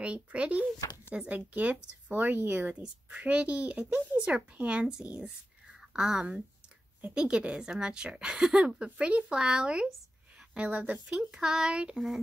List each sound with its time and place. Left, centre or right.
0.0 s a child's voice: right
2.7 s speech: centre
3.2 s a child's voice: right
10.7 s speech: right
11.2 s speech: centre